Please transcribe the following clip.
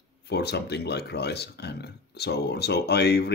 for something like rice and so on. So I